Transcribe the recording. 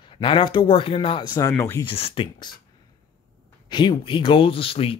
Not after working in the hot sun. No, he just stinks. He goes to sleep.